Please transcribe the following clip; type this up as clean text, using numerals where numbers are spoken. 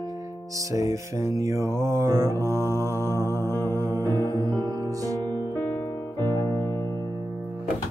Safe in your arms.